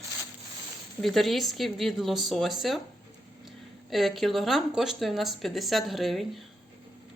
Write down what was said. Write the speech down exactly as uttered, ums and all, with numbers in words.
Відрізки від лосося. Кілограм коштує у нас п'ятдесят гривень.